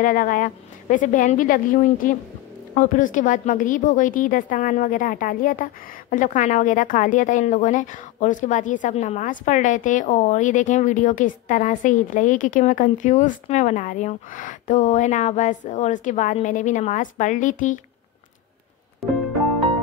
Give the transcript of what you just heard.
लगाया, वैसे बहन भी लगी हुई थी। और फिर उसके बाद मगरिब हो गई थी, दस्तखान वगैरह हटा लिया था, मतलब खाना वगैरह खा लिया था इन लोगों ने। और उसके बाद ये सब नमाज़ पढ़ रहे थे। और ये देखें वीडियो किस तरह से हिल रही है, क्योंकि मैं कंफ्यूज में बना रही हूँ तो है ना बस। और उसके बाद मैंने भी नमाज़ पढ़ ली थी।